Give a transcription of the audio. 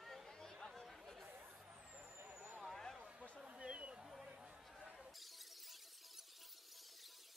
Después era un videito perdido por ahí.